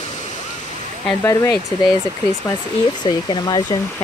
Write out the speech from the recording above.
And by the way, today is a Christmas Eve, so you can imagine.